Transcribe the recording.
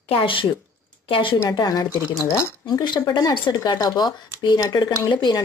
Cashew നട്ടാണ് എടുത്തിരിക്കുന്നത്. നിങ്ങൾക്ക് ഇഷ്ടപ്പെട്ട നട്ട്സ് എടുക്കാം കേട്ടോ. അപ്പോൾ പീനട്ട് എടുക്കണമെങ്കിൽ പീനട്ട്.